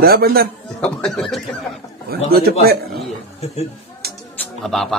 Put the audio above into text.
Berapa ntar? Dua cepet. Iya. Nggak apa-apa.